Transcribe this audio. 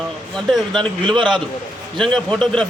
అంటే దానికి విలువ రాదు. నిజంగా ఫోటోగ్రఫీ.